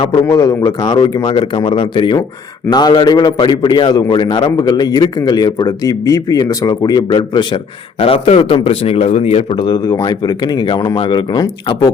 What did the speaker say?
சாப்பிடும்போது அது உங்களுக்கு ஆரோக்கியமாக இருக்க மாதிரி தான் தெரியும். நாளடைவில் படிப்படியாக அது உங்களுடைய நரம்புகளில் இறுக்கங்கள் ஏற்படுத்தி பிபி என்று சொல்லக்கூடிய பிளட் ப்ரெஷர், ரத்த அழுத்தம் பிரச்சனைகள் அது வந்து ஏற்படுத்துறதுக்கு வாய்ப்பு இருக்குது. நீங்கள் கவனமாக இருக்கணும். அப்போது